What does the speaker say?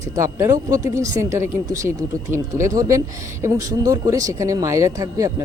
তো আপনারাও প্রতিদিন সেন্টারে কিন্তু সেই দুটো থিম তুলে ধরবেন এবং সুন্দর করে সেখানে মায়েরা থাকবে, আপনারা।